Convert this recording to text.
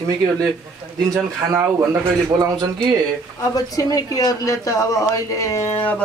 छिमेकीहरूले दिन्छन् खाना आऊ भनेर कहिले बोलाउँछन् कि? अब छिमेकीहरूले त अब अहिले अब।